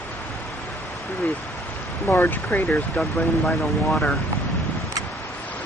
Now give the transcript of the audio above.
Really large craters dug in by the water.